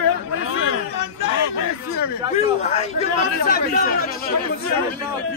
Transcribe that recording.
We will hang them upside down.